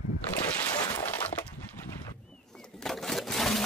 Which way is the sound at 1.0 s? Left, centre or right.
Left.